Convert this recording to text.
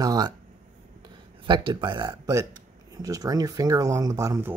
Not affected by that, but just run your finger along the bottom of the